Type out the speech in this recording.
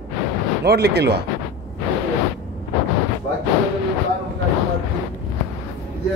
ನೋಡ್ಲಿಕ್ಕಿಲ್ವಾ? ಬಾಕಿ ಕಾನೂನು.